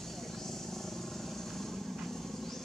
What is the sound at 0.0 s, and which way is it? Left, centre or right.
Vehicle, centre.